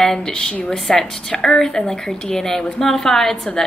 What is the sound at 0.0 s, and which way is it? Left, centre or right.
A woman's voice, centre.